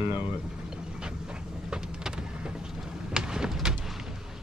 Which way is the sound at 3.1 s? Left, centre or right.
Centre.